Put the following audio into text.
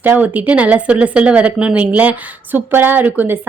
ஊற்றிட்டு நல்லா சுருள சுருள வதக்கணும்னு வைங்களேன், சூப்பராக இருக்கும் இந்த.